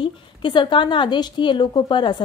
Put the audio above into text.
કે સરકારના આદેશથી એ લોકો પર અસર.